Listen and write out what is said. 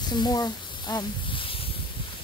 Some more.